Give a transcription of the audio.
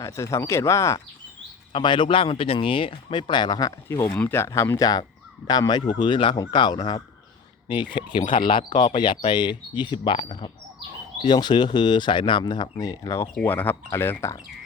จะสังเกตว่า ทำไมรูปร่างมันเป็นอย่างนี้ ไม่แปลกหรอกฮะที่ผมจะทำจากด้ามไม้ถูพื้นร้านของเก่านะครับ นี่เข็มขัดรัดก็ประหยัดไป 20 บาทนะครับ ที่ต้องซื้อคือสายนำนะครับ นี่แล้วก็ขั้วนะครับ อะไรต่างๆ